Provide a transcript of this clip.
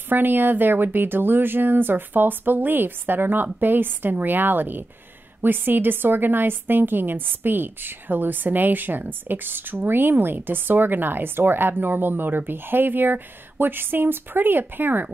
There would be delusions or false beliefs that are not based in reality. We see disorganized thinking and speech, hallucinations, extremely disorganized or abnormal motor behavior, which seems pretty apparent.